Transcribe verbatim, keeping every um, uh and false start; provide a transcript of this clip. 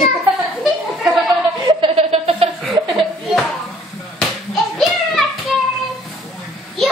Yeah. If you're not scared, you.